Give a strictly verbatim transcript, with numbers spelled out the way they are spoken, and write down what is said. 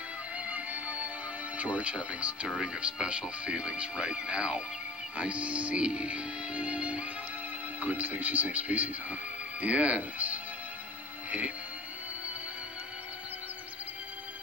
George having stirring of special feelings right now. I see. Good thing she's same species, huh? Yes. Ape?